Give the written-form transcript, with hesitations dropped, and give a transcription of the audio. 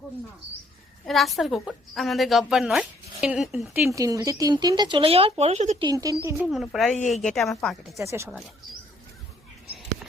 রাস্তার কুকুর, আমাদের গব্বার নয়। টিন টিন বলছে, টিন টিনটা চলে যাওয়ার পরও শুধু tin tin tin tin মনে পড়ে। আর এই গেটে আমার পা কেটেছে আজকে সকালে।